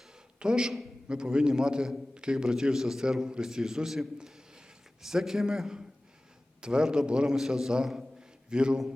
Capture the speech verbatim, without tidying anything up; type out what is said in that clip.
Тож ми повинні мати таких братів і сестер в Христі Ісусі, з якими твердо боремося за віру.